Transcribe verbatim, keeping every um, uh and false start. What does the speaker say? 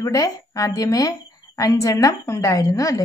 ഇവിടെ ആദ്യമേ അഞ്ചെണ്ണം ഉണ്ടായിരുന്നു അല്ലേ?